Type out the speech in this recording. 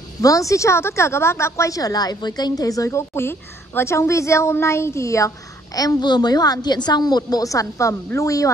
Vâng, xin chào tất cả các bác đã quay trở lại với kênh Thế Giới Gỗ Quý. Và trong video hôm nay thì em vừa mới hoàn thiện xong một bộ sản phẩm Louis.